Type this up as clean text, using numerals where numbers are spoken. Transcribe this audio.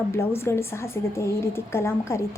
ಬ್ಲೌಸ್ಗಳು ಸಹ ಸಿಗುತ್ತೆ ಈ ರೀತಿ ಕಲಾಂಕಾರಿ.